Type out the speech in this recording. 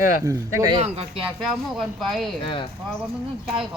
จังได๋ ลูกน้องก็แจกแซวหมู่กันไป เพราะว่ามันเงินจ่าย